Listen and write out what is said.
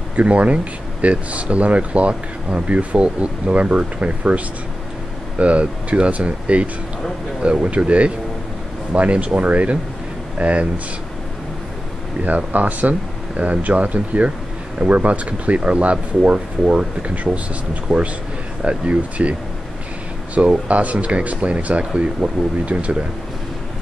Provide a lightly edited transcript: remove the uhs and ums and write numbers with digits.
Good morning. It's 11 o'clock on a beautiful November 21st, 2008 winter day. My name's Onur Aydin, and we have Asen and Jonathan here, and we're about to complete our Lab 4 for the Control Systems course at U of T. So Asen's going to explain exactly what we'll be doing today.